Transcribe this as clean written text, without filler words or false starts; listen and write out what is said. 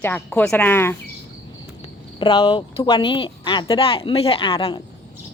จากโฆษณา เราทุกวันนี้อาจจะได้ไม่ใช่อาจอะ